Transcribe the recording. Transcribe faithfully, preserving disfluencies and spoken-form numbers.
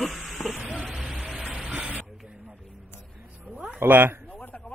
Hola.